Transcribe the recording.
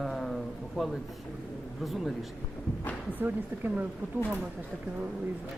Ухвалить розумне рішення. Сьогодні з такими потугами, все ж таки, із